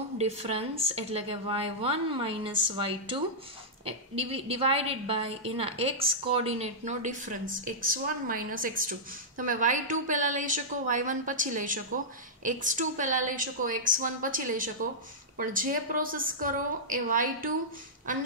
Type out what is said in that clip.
Difference, એટલે કે y1 minus y2 divided by એના x કોઓર્ડિનેટનો difference, x1 minus x2. તમે વાય ટુ પહેલાં લઈ શકો, વાય વન પછી લઈ શકો, એક્સ ટુ પહેલાં લઈ શકો, એક્સ વન પછી લઈ શકો, પણ જે પ્રોસેસ કરો એ વાય ટુ.